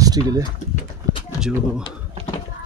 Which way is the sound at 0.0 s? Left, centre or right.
Centre.